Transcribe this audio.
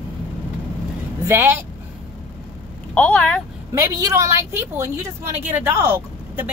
That, or maybe you don't like people and you just want to get a dog.